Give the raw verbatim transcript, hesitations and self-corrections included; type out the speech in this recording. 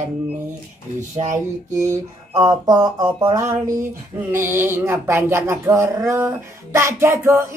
Saiki apa-apa lali ning Banjarnegara tak jago.